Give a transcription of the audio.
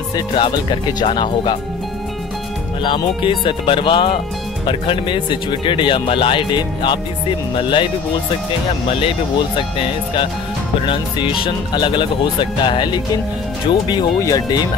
से ट्रैवल करके जाना होगा। पलामू के सतबरवा प्रखंड में सिचुएटेड या मलाय डैम, आप इसे मलय भी बोल सकते हैं या मलय भी बोल सकते हैं, इसका प्रोनाउंसिएशन अलग अलग हो सकता है, लेकिन जो भी हो यह डैम।